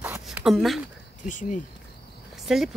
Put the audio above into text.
엄마? 조심해. 슬리퍼.